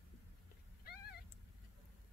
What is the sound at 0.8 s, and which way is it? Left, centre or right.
Cat, left.